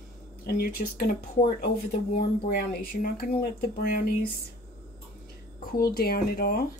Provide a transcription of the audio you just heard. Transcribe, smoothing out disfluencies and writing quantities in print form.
And you're just going to pour it over the warm brownies. You're not going to let the brownies cool down at all.